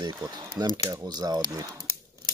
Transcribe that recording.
Nem kell hozzáadni.